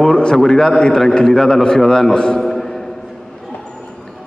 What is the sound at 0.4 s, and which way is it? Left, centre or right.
A man's voice, centre.